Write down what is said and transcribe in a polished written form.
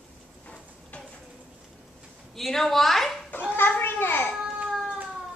You know why? You're covering it.